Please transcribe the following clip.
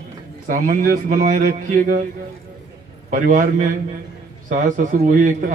सामंजस्य बनवाए रखिएगा। परिवार में सास ससुर वही एक।